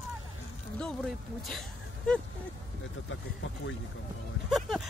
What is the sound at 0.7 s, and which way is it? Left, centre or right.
Speech, centre.